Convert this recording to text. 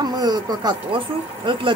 Căcatoșul, îl clătim.